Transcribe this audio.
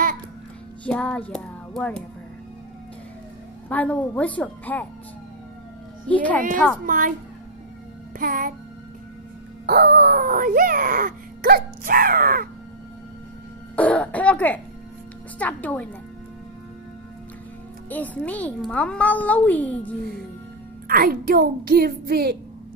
Yeah, whatever. By the way, what's your pet? He can't talk. My pet. Oh, yeah! Good job! Okay, stop doing that. It's me, Mama Luigi. I don't give it.